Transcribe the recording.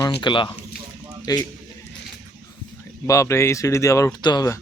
কেলা। এই বাপরে, এই সিঁড়ি দিয়ে আবার উঠতে হবে।